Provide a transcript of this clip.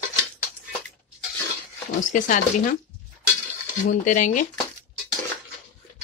उसके साथ भी हम भूनते रहेंगे।